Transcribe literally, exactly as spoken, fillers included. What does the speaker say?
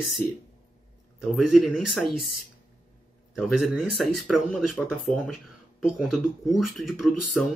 C. Talvez ele nem saísse. Talvez ele nem saísse para uma das plataformas por conta do custo de produção.